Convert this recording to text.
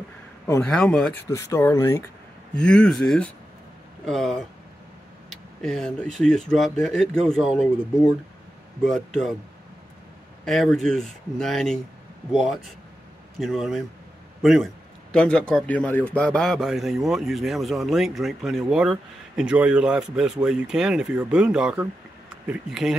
On how much the Starlink uses, and you see it's dropped down. It goes all over the board, but averages 90 watts. You know what I mean? But anyway, thumbs up, carpe diem, adios, bye-bye. Buy anything you want. Use the Amazon link. Drink plenty of water. Enjoy your life the best way you can. And if you're a boondocker, if you can't